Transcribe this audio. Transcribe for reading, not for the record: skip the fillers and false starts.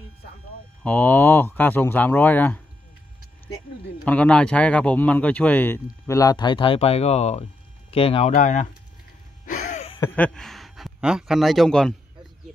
อ๋อ ค่าส่ง300นะ มันก็น่าใช้ครับผม มันก็ช่วยเวลาไถๆไปก็แก้เหงาได้นะ ฮะคันไหนจมก่อน